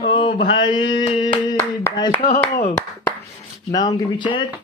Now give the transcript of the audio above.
ओ भाई, डायलॉग, नाम के पीछे।